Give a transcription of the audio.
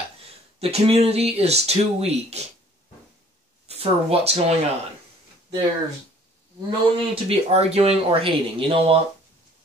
The community is too weak for what's going on. There's no need to be arguing or hating. You know what?